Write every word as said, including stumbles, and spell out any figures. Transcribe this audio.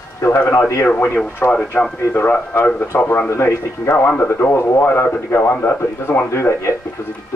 He'll have an idea of when he'll try to jump either up, over the top or underneath. He can go under, the door's wide open to go under, but he doesn't want to do that yet because if he